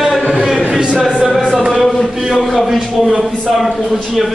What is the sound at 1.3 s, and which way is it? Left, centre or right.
Music, centre.